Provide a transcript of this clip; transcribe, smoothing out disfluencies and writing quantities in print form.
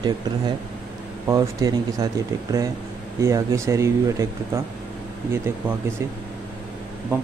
Tractor है, power steering के साथ ये ट्रैक्टर है। ये आगे से रिव्यू है ट्रैक्टर का, ये देखो आगे से।